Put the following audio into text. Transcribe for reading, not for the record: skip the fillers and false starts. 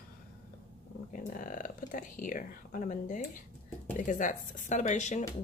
I'm gonna put that here on a Monday because that's celebration.